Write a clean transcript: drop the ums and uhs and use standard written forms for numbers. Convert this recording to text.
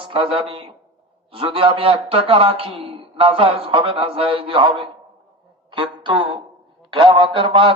জানি, যদি আমি 1 টাকা রাখি না জায়েজ হবে না, জায়েজই হবে। কিন্তু কিয়ামতের।